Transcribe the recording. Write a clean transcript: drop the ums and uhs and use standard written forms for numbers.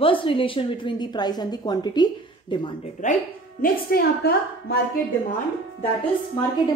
Inverse relation between the price and the quantity demanded, right? Next है आपका market demand, that is market.